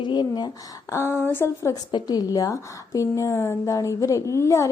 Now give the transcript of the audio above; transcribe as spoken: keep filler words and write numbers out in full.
തന്നെ, self respect ഇല്ല. പിന്നെ എന്താണ്, ഇവരെല്ലാവരും.